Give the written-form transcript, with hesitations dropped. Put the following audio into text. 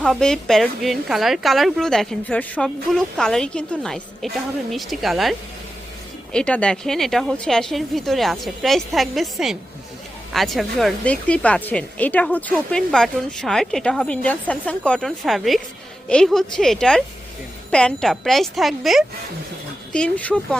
হবে parrot green colour. কালারগুলো দেখেন ভিউয়ার্স, সবগুলো কালারই কিন্তু নাইস। এটা হবে মিষ্টি কালার। এটা দেখেন, এটা হচ্ছে অ্যাশের ভিতরে আছে, প্রাইস থাকবে সেম। আচ্ছা ভিউয়ার্স, দেখতেই পাচ্ছেন এটা হচ্ছে open button shirt, এটা হবে Indian Samsung cotton fabrics. এই হচ্ছে এটার প্যান্টটা, প্রাইস থাকবে 350।